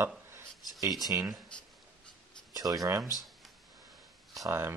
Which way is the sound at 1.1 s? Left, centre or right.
Right.